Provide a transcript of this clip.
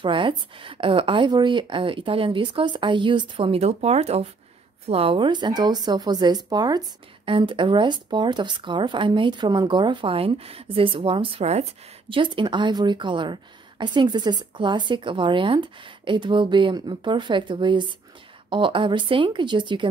Threads, ivory Italian viscose I used for middle part of flowers and also for these parts, and a rest part of scarf I made from Angora Fine, these warm threads, just in ivory color. I think this is classic variant. It will be perfect with all everything. Just you can